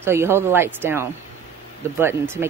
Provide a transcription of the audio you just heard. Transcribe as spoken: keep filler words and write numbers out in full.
So you hold the lights down, the button to make